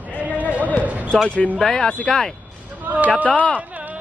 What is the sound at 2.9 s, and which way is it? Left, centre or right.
Speech, right.